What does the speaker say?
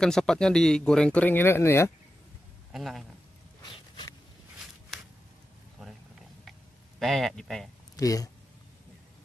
Ikan sepatnya digoreng kering ini ya. Enak, enak. Goreng kering. Peyek, dipeyek. Iya.